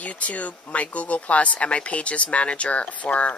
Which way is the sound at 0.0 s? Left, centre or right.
Left.